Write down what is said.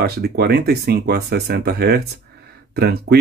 Faixa de 45 a 60 Hz, tranquilo.